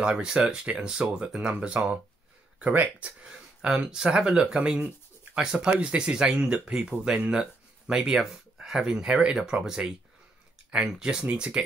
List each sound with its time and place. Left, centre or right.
0.0 s speech: centre
4.6 s a sound: right
5.4 s speech: centre